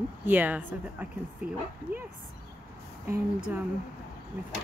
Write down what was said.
Yeah. So that I can feel. Yes. And with